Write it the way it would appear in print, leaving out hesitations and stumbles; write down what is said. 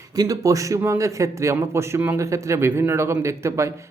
কিন্তু পশ্চিমবঙ্গের ক্ষেত্রে আমরা পশ্চিমবঙ্গের ক্ষেত্রে বিভিন্ন রকম দেখতে পাই।